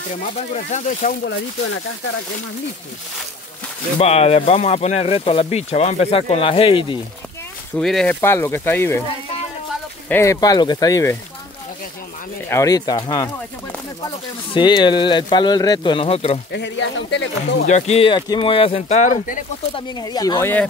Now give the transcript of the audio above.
Entre más va engrosando, echa un voladito en la cáscara que es más liso. Va, les vamos a poner el reto a las bichas. Vamos a empezar con la Heidi. Subir ese palo que está ahí, ve. Ese palo que está ahí, ve. Ahorita, ajá. Sí, el palo del reto de nosotros. Ese día hasta usted le costó. Yo aquí me voy a sentar. A usted le costó también ese día. Y voy a